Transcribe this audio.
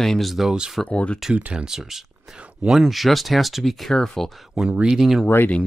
Same as those for order 2 tensors. One just has to be careful when reading and writing.